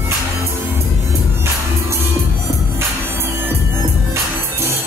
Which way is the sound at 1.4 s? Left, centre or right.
Right.